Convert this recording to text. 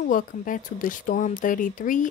Welcome back to the Storm 33.